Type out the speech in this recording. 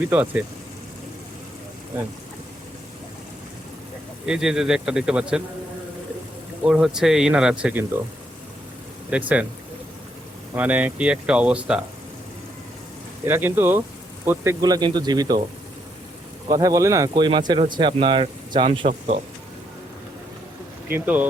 জীবিত আছে। হ্যাঁ। এই যে যে যে একটা দেখতে পাচ্ছেন, ওর হচ্ছে ইনার আছে কিন্তু, দেখছেন মানে কি একটা অবস্থা। এরা কিন্তু প্রত্যেকগুলা কিন্তু জীবিত। কথায় বলে না, কই মাছের হচ্ছে আপনার জান শক্ত, কিন্তু।